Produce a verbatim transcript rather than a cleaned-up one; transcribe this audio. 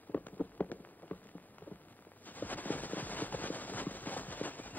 (no speech)